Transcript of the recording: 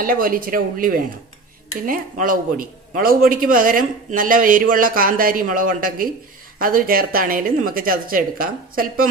നല്ല പോലെ ഇച്ചിരി ഉള്ളി വേണം. പിന്നെ മുളക് പൊടി. മുളക് പൊടിക്ക് പകരം നല്ല എരിവുള്ള കാന്താരി മുളകുണ്ടെങ്കിൽ അത് ചേർത്താണേലും നമുക്ക് ചതച്ചെടുക്കാം. സ്വല്പം.